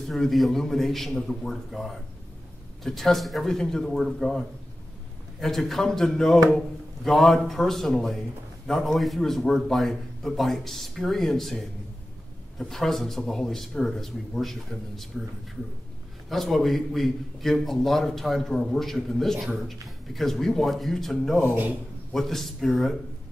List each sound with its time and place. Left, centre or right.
0.1 s a man's voice: centre
16.3 s a man's voice: centre
21.5 s a man's voice: right
22.1 s a man's voice: centre